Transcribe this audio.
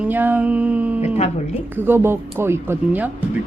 영양 Metabolic? 그거 먹고 있거든요.